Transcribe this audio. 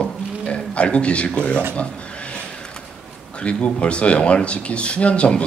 예, 알고 계실 거예요 아마. 그리고 벌써 영화를 찍기 수년 전부터.